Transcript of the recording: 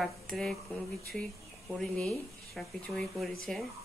রাত্রে কোনো কিছুই করিনি, সব কিছুই করেছে।